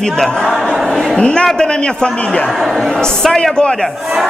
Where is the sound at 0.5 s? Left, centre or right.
Centre.